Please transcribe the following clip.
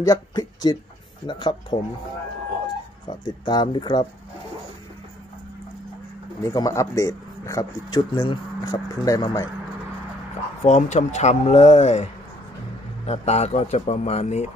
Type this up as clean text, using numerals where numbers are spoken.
ยักษ์พิจิตรนะครับผม ฝากติดตามด้วยครับ นี่ก็มาอัปเดตนะครับอีกชุดหนึ่งนะครับเพิ่งได้มาใหม่ ฟอร์มช่ำๆเลย หน้าตาก็จะประมาณนี้